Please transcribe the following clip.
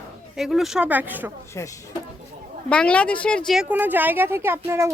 এগুলো সব 100। শেষ। বাংলাদেশের যে কোনো জায়গা থেকে আপনারা।